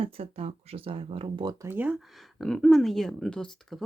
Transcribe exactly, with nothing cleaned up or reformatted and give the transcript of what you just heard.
Це також зайва робота. Я, у мене є досить така.